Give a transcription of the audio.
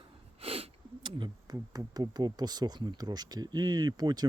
Посохнуть трошки. І потім.